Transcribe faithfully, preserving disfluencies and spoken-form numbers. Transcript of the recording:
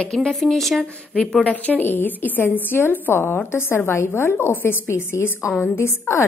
Second definition, reproduction is essential for the survival of a species on this earth.